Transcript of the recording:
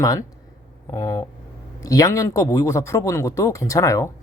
2학년 거 모의고사 풀어보는 것도 괜찮아요.